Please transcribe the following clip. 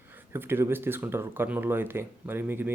50 rupees తీసుకుంటారు కర్నూలులో అయితే. మరి మీకు.